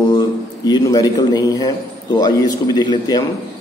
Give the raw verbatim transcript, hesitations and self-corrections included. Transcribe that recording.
ये न्यूमेरिकल नहीं है, तो आइए इसको भी देख लेते हैं हम।